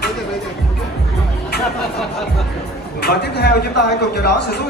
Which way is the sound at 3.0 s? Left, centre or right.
Left.